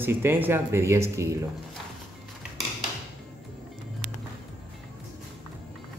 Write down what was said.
Resistencia de 10 kilos.